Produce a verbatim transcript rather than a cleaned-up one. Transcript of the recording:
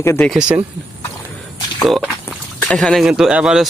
দেখেছেন। তো এখানে কিন্তু এভারেজ।